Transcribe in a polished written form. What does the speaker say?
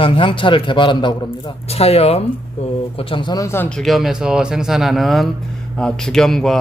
향차를 개발한다고 합니다. 차염, 고창 선운산 죽염에서 생산하는 죽염과